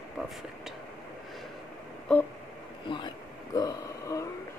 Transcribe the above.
Perfect. Oh my god.